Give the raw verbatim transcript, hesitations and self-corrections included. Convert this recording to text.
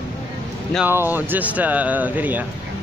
No, just a uh, video.